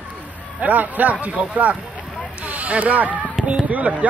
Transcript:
Vragen, Tycho, vragen. En raken. Tuurlijk, ja.